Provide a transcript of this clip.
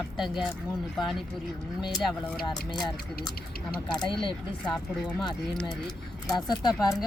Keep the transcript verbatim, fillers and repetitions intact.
சாப்பிட்டேங்க மூணு பானிபூரி. உண்மையிலே அவ்வளோ ஒரு அருமையாக இருக்குது. நம்ம கடையில் எப்படி சாப்பிடுவோமோ அதே மாதிரி. ரசத்தை பாருங்கள்.